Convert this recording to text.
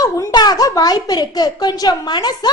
உண்டாக வாய்ப்பு இருக்கு. கொஞ்சம் மனச